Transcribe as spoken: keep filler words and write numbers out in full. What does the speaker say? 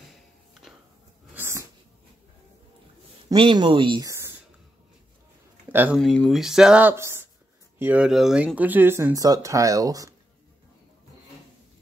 Mini movies. That's mini movie setups. Here are the languages and subtitles.